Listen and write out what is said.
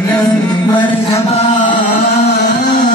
മർഹബാ.